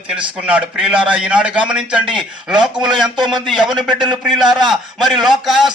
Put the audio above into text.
తెలుసుకున్నాడు. ప్రియులారా, ఈనాడు గమనించండి, లోకములో ఎంతో మంది యవన బిడ్డలు ప్రియులారా, మరి లోక